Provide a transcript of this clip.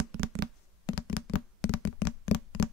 (no speech)